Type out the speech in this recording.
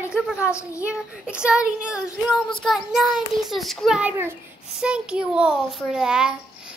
Cooper Cosley here. Exciting news, we almost got 90 subscribers. Thank you all for that.